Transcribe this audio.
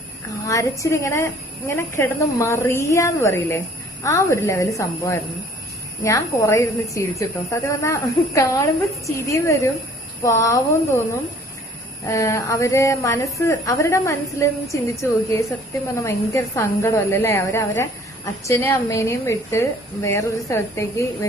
കരച്ചിലിങ്ങനെ ഇങ്ങനെ കിടന്ന് മറിയാന്ന് പറയില്ലേ, ആ ഒരു ലെവല് സംഭവമായിരുന്നു. ഞാൻ കുറെ ഇരുന്ന് ചിരിച്ചിട്ടോ. സത്യം പറഞ്ഞാ കാണുമ്പോ ചിരിയും വരും, പാവവും തോന്നും. അവരുടെ മനസ്സിൽ ചിന്തിച്ചു നോക്കിയേ, സത്യം പറഞ്ഞാൽ ഭയങ്കര സങ്കടമല്ലേ അല്ലേ? അവരവരെ അച്ഛനെയും അമ്മേനെയും വിട്ട് വേറൊരു സ്ഥലത്തേക്ക്.